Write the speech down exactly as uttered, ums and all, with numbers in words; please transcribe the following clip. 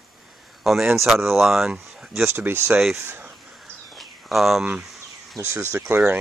On the inside of the line, just to be safe. Um, this is the clearing.